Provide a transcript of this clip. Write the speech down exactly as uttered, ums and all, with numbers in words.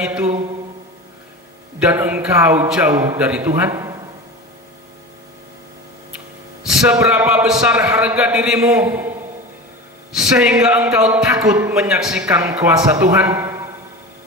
Itu dan engkau jauh dari Tuhan? Seberapa besar harga dirimu sehingga engkau takut menyaksikan kuasa Tuhan?